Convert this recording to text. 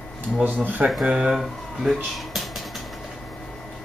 Was het een gekke glitch?